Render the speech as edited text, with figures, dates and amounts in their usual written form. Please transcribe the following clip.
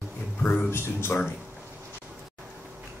improve students' learning.